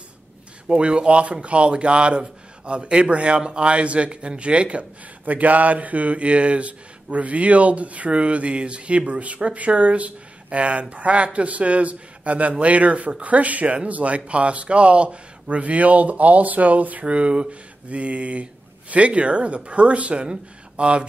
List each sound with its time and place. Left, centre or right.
0.7 s a man's voice: right
5.2 s speech: right
17.0 s speech: right